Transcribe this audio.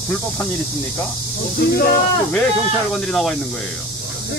불법한 일 있습니까? 없습니다. 왜 경찰관들이 나와 있는 거예요?